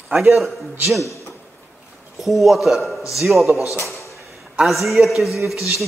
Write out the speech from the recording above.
Agar jin quvvati ziyoda bo'lsa, aziyat yetkazishlik.